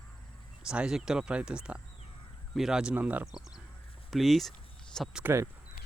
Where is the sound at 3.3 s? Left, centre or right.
Centre.